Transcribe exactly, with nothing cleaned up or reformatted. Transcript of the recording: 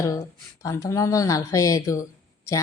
పంతొమ్మిది వందల నలభై ఐదు.